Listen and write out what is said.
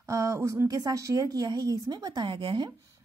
उनके साथ शेयर किया है, ये इसमें बताया गया है।